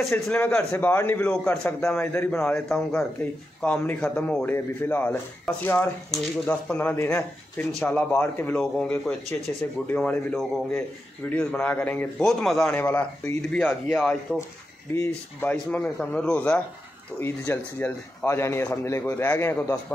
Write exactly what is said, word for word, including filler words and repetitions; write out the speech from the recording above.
सिलसिले में घर से बाहर नहीं व्लॉग कर सकता, मैं इधर ही बना लेता हूँ, घर के ही काम नहीं ख़त्म हो रहे अभी फ़िलहाल। बस यार यही को दस पंद्रह दिन है, फिर इंशाल्लाह बाहर के व्लॉग होंगे, कोई अच्छे अच्छे से गुड्डियों वाले व्लॉग होंगे, वीडियोस बनाया करेंगे, बहुत मज़ा आने वाला है। तो ईद भी आ गई है, आज तो बीस बाईस में मेरे ख्याल में रोज़ा है, तो ईद जल्द से जल्द आ जानी है, समझ ले कोई रह गए हैं कोई दस।